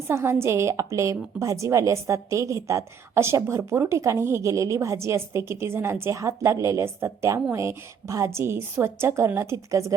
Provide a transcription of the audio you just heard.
सहन जे आपले भाजीवाले असतात ते घेतात. अशा भरपूर ठिकाणी ही गेलेली भाजी असते, किती जणांचे हात लागलेले असतात, त्यामुळे भाजी स्वच्छ करणं तितकंच.